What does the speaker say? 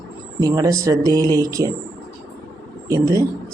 നിങ്ങളുടെ ശ്രദ്ധയിലേക്ക് എന്ത്?